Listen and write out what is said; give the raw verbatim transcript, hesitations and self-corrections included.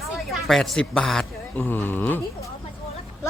แปดสิบ บาท อือหือ